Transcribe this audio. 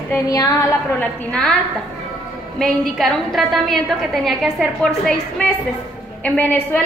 Tenía la prolactina alta. Me indicaron un tratamiento que tenía que hacer por 6 meses. En Venezuela.